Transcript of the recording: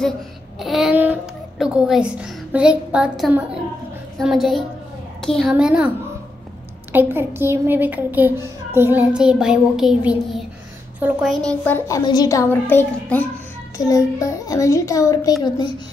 And रुको guys, मुझे एक बात समझ आई कि हमें ना एक बार केव में भी करके देख लेना चाहिए भाई, वो केव भी नहीं है। चलो कोई नहीं, एक बार MLG tower पे ही करते हैं। चलो एक बार MLG tower पे ही करते हैं।